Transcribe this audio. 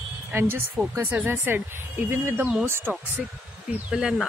And just focus, as I said, even with the most toxic people and